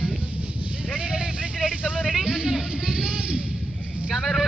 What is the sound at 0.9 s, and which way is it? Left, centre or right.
Vehicle, right.